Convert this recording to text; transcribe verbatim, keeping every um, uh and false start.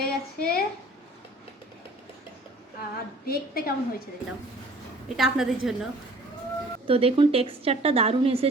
গেছে। আর দেখতে কেমন হয়েছে দেখলাম, এটা আপনাদের জন্য। তো দেখুন, টেক্সচারটা দারুণ এসেছে।